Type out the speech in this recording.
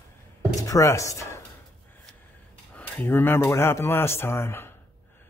It's pressed. You remember what happened last time.